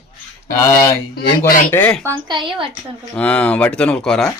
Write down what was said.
ఏం కూర అంటే వంకాయ వట్టి తునకల కూర.